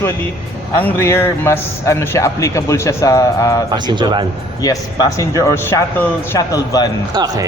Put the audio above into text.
Usually, ang rear mas ano siya, applicable siya sa Passenger van. Yes, passenger or shuttle van. Okay.